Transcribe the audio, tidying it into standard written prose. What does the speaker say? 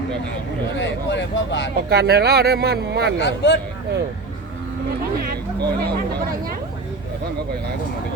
บ่ได้พ่อบาท ประกันให้เราได้มั่นมั่นน่ะ เบิด เออ ฟังเขาไปหลายคน